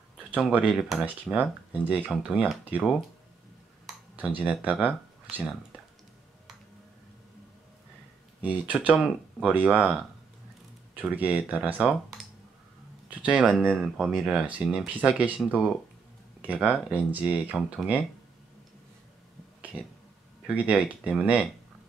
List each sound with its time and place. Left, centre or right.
0.3 s speech: centre
4.4 s speech: centre
8.4 s speech: centre
11.0 s speech: centre
20.4 s speech: centre